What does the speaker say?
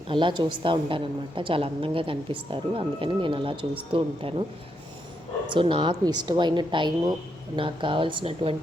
అలా చూస్తూ ఉంటానన్నమాట. చాలా అందంగా కనిపిస్తారు, అందుకని నేను అలా చూస్తూ ఉంటాను. సో నాకు ఇష్టమైన టైము, నాకు కావాల్సినటువంటి.